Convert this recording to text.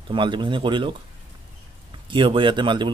তো মাল্টিপলখিনি কৰি লওক। কি হ'ব ইয়াতে মাল্টিপল?